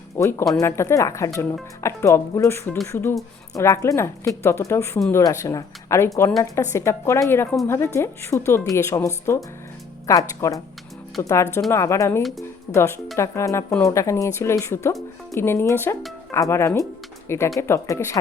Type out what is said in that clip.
ওই কর্নারটাতে রাখার জন্য। আর টবগুলো শুধু শুধু রাখলে না ঠিক ততটাও সুন্দর আসে না। আর ওই কর্নারটা সেট আপ করাই এরকমভাবে যে সুতো দিয়ে সমস্ত কাজ করা। তো তার জন্য আবার আমি 10 টাকা না 15 টাকা নিয়েছিল এই সুতো কিনে নিয়ে এসে আবার আমি এটাকে টবটাকে।